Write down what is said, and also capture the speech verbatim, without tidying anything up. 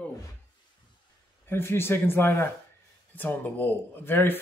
And a few seconds later, it's on the wall. Very